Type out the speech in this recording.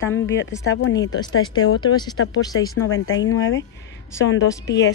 Está bonito. Está este otro, ese está por $6.99. Son dos piezas.